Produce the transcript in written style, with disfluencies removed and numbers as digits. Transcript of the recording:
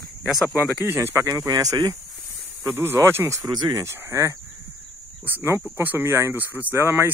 Essa planta aqui, gente, para quem não conhece aí, produz ótimos frutos, viu, gente? Não consumi ainda os frutos dela, mas